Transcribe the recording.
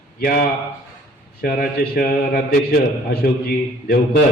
या शहराचे शहराध्यक्ष अशोकजी देवकर.